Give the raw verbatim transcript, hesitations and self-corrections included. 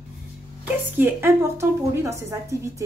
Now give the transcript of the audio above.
Qu'est-ce qui est important pour lui dans ses activités?